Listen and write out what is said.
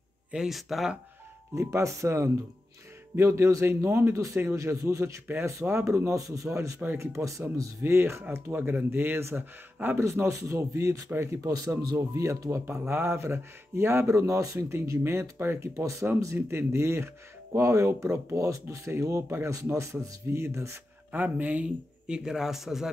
em estar lhe passando. Meu Deus, em nome do Senhor Jesus, eu te peço, abra os nossos olhos para que possamos ver a tua grandeza, abra os nossos ouvidos para que possamos ouvir a tua palavra e abra o nosso entendimento para que possamos entender qual é o propósito do Senhor para as nossas vidas. Amém e graças a